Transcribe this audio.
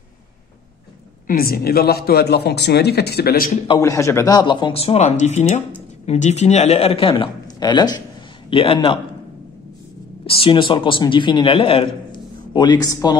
مزيان، الا لاحظتوا هاد la fonction هادي كتكتب على شكل، أول حاجة بعدا هاد la fonction راه مديفينيا على R كاملة. علاش؟ لأن ال sinus وال cos مديفينين على R و l'exponentielle.